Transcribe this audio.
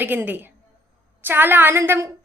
జరిగింది. చాలా ఆనందం.